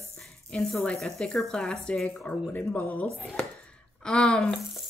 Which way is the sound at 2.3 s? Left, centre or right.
Left.